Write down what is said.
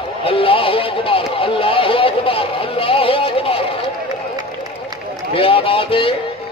अल्लाह अकबर, अल्लाह अकबर, अल्लाह अकबर, क्या बात है।